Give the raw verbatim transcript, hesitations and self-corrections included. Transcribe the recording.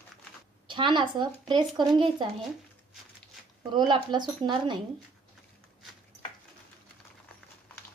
छान असं प्रेस करून घ्यायचं आहे, रोल आपला सुटणार नाही.